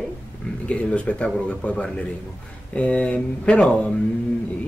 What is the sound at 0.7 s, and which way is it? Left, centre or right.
A man's voice, centre.